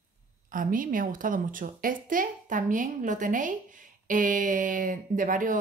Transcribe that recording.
A mí me ha gustado mucho. Este también lo tenéis de varios.